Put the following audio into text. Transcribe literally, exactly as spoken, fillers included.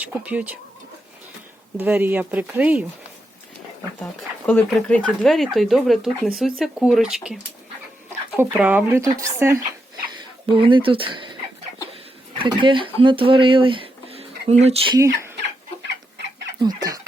П'ють. Двері я прикрию. Отак. Коли прикриті двері, то й добре тут несуться курочки. Поправлю тут все, бо вони тут таке натворили вночі. Отак.